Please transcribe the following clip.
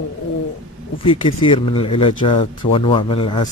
وفي كثير من العلاجات وأنواع من العسل.